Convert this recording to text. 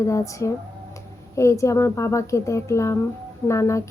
আছে। এই যে আমার বাবাকে দেখলাম, নানাকে।